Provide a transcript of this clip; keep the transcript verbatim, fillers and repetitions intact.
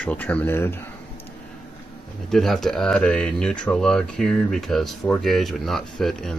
Terminated. I did have to add a neutral lug here because four gauge would not fit in.